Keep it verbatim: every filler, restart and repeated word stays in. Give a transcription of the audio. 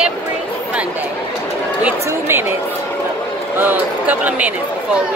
Every Sunday. We two minutes, a uh, couple of minutes before we.